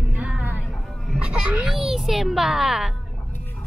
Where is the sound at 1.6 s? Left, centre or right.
Centre.